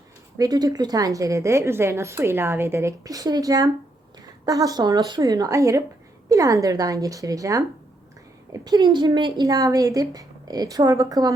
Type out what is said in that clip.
Ve düdüklü tencerede üzerine su ilave ederek pişireceğim. Daha sonra suyunu ayırıp blenderdan geçireceğim. Pirincimi ilave edip çorba kıvamı.